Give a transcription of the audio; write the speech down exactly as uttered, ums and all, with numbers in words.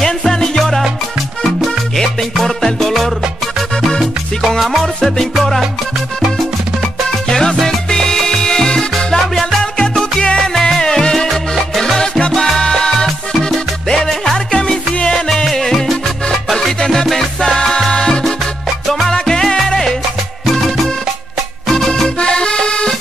Piensa ni llora, ¿qué te importa el dolor? Si con amor se te implora. Quiero sentir la frialdad que tú tienes, que no eres capaz de dejar que mis sienes palpiten de pensar lo mala que eres.